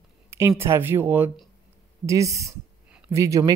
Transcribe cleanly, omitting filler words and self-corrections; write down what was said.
interview or this video.